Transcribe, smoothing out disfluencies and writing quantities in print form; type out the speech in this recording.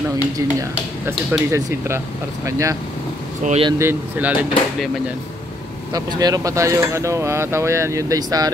Engine niya. Tapos ito Nissan Sentra para sa kanya. So yan din, silalim din problema niyan. Tapos meron pa tayong ano, tawayan, Hyundai Star.